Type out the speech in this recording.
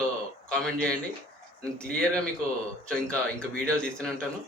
Comment చేయండి. నేను క్లియర్గా మీకు ఇంకా ఇంకా వీడియోలు తీస్తూనే ఉంటాను.